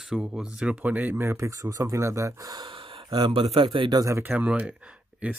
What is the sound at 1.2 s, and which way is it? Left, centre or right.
Speech, right.